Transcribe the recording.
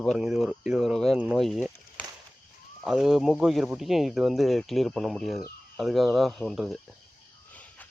பாருங்கள், இது ஒரு வகையான நோய். அது மொக்கு வைக்கிற புட்டிக்கும் இது வந்து கிளியர் பண்ண முடியாது. அதுக்காக தான் சொல்கிறது.